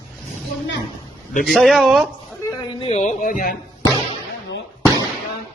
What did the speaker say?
Saya, oh. Ano yan ini, oh? Oh, yan. Yan, oh. Yan.